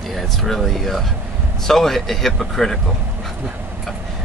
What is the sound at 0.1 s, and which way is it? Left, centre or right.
Speech, centre.